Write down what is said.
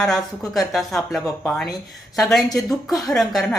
सुख करता असा आपला बाप्पा आणि सगळ्यांचे दुःख हरण करणारा.